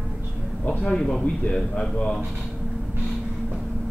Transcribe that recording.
I'll tell you what we did. I've.